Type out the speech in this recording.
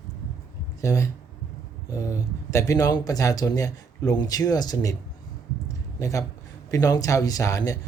ใช่ไหม แต่พี่น้องประชาชนเนี่ยหลงเชื่อสนิท นะครับ พี่น้องชาวอีสานเนี่ย